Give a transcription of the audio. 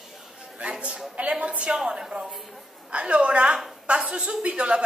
È l'emozione proprio. Allora, passo subito la